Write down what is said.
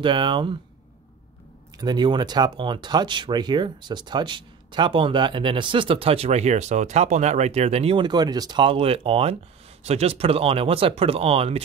Down, and then you want to tap on touch right here. It says touch. Tap on that, and then AssistiveTouch right here. So tap on that right there. Then you want to go ahead and just toggle it on. So just put it on, and once I put it on, let me